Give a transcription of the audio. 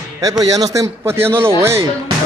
Pero ya no estén pateándolo, güey.